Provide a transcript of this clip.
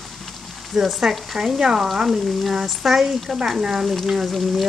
Rửa sạch thái nhỏ, mình xay các bạn, mình dùng.